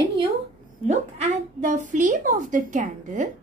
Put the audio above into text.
When you look at the flame of the candle,